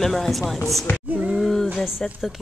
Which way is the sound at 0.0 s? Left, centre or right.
Centre.